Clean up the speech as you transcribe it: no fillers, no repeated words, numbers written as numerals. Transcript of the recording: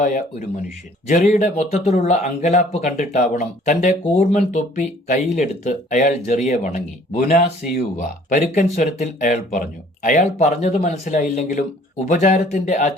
ഒരു മനുഷ്യൻ. ജെറിയുടെ മൊത്തത്തിലുള്ള അങ്കലാപ്പ് കണ്ടിട്ടാവണം തന്റെ കൂർമൻ തൊപ്പി കയ്യിലെടുത്ത് അയാൾ ജെറിയെ വണങ്ങി. ബുനാ സിയുവ, പരുക്കൻ സ്വരത്തിൽ അയാൾ പറഞ്ഞു. അയാൾ പറഞ്ഞത് മനസ്സിലായില്ലെങ്കിലും ഉപചാരത്തിന്റെ ആ